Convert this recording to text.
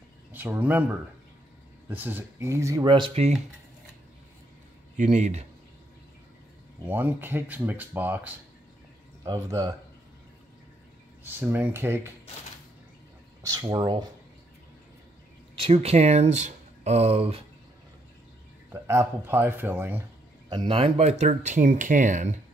So remember, this is an easy recipe. You need one cakes mix box of the cinnamon cake swirl, 2 cans of the apple pie filling, a 9x13 can.